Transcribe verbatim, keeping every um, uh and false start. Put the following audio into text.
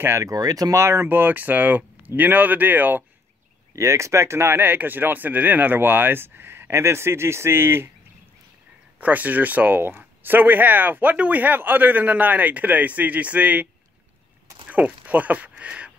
category. It's a modern book, so you know the deal. You expect a nine eight because you don't send it in otherwise. And then C G C crushes your soul. So we have, what do we have other than the nine eight today, C G C?